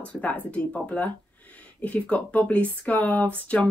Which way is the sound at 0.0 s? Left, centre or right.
Left.